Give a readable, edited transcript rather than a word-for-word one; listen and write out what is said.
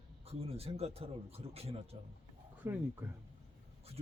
그거는 생가터를 그렇게 해놨잖아. 그러니까요.